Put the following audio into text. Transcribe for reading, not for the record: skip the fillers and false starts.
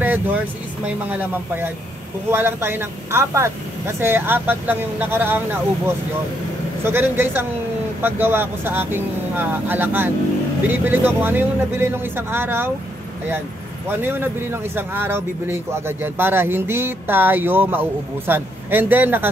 Red Horse is may mga laman pa yan. Kukuha lang tayo ng apat kasi apat lang yung nakaraang naubos yon. So ganun guys ang paggawa ko sa aking alakan. Binibili ko kung ano yung nabili nung isang araw. Ayan. Kung ano yung nabili nung isang araw, bibilihin ko agad yan para hindi tayo mauubusan. And then,